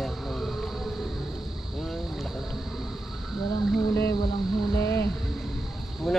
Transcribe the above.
Malaki. Walang huli, walang huli. Muna.